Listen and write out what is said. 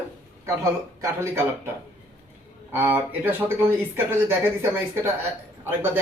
কাঁঠালি কালারটা। আর এটার সাথে কোনো স্কার্টটা যে দেখা দিচ্ছি, আমি স্কার্টটা আরেকবার।